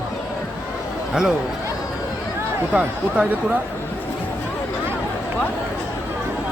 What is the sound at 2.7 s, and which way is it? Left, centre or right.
Speech, centre.